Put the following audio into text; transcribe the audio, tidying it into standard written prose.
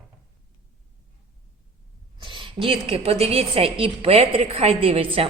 Дітки, подивіться, і Петрик хай дивиться.